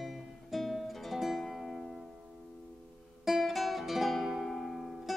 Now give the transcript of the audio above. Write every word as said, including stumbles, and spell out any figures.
(no speech)